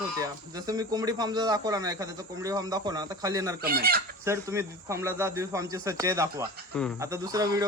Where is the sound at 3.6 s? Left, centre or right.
Right.